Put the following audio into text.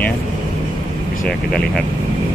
Bisa kita lihat.